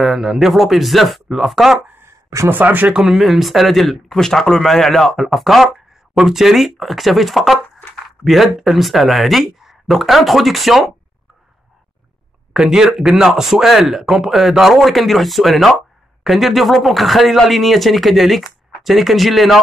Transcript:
ن développer بزاف الأفكار باش ما نصعبش عليكم المسألة ديال كيفاش تعقلوا معايا على الأفكار، وبالتالي اكتفيت فقط بهذه المسألة هذه. Donc introduction، كندير قلنا سؤال ضروري، كندير واحد السؤال هنا، كندير développement، كنخلي l'alinéa ثاني كذلك، ثاني كنجي لهنا.